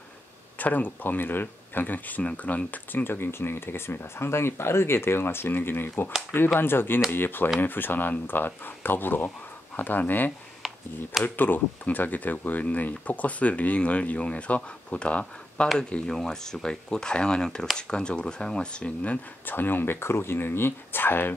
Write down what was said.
촬영 범위를 변경시키는 그런 특징적인 기능이 되겠습니다. 상당히 빠르게 대응할 수 있는 기능이고 일반적인 AF와 MF 전환과 더불어 하단에 이 별도로 동작이 되고 있는 이 포커스 링을 이용해서 보다 빠르게 이용할 수가 있고 다양한 형태로 직관적으로 사용할 수 있는 전용 매크로 기능이 잘